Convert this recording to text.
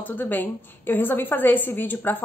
Tudo bem? Eu resolvi fazer esse vídeo para